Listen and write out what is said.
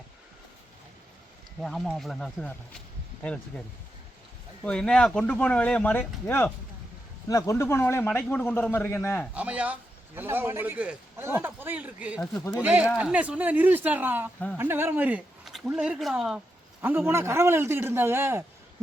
ஏ ஆமாம் மாப்பிள்ள, இந்த வச்சுக்காரு, கையில் வச்சுக்காரு. ஓ என்னையா கொண்டு போன வேலையை மடை, ஐயோ இல்லை கொண்டு போன வேலையை மடக்கி மட்டும் கொண்டு வர மாதிரி இருக்கு என்ன? ஆமையா, இதெல்லாம் உங்களுக்கு. அதெல்லாம் புதையல் இருக்கு. அதுக்கு புதையல். ஏய், அண்ணன் சொன்னதை நிரூபிச்சிட்டாரா? அண்ணன் வேற மாதிரி உள்ள இருக்குடா. அங்க போனா கரவலை இழுத்துக்கிட்டு இருந்தாங்க.